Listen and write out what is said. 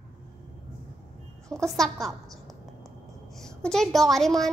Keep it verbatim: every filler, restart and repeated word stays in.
हमको सबका आवाज़ आता। मुझे डोरेमोन।